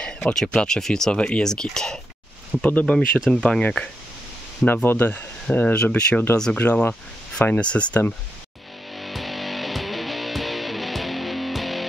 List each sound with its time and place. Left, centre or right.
0.0 s speech: centre
3.6 s speech: centre
8.9 s music: centre